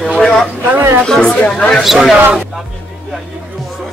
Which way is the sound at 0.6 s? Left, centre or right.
Right.